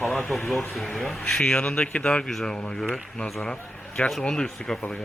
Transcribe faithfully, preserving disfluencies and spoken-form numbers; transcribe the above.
Falan çok zor siliniyor. Şu yanındaki daha güzel ona göre nazaran. Gerçi onun da üstü kapalı.